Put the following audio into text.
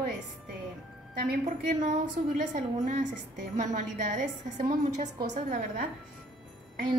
También, ¿por qué no subirles algunas manualidades? Hacemos muchas cosas, la verdad. En